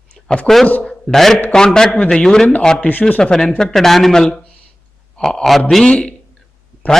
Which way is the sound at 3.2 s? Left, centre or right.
Centre.